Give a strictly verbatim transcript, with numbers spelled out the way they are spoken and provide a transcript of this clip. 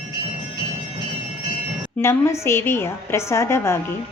ನಮ್ಮ ಸೇವೆಯ ಪ್ರಸಾದವಾಗಿ.